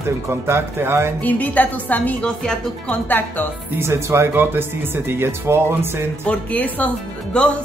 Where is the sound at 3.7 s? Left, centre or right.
Right.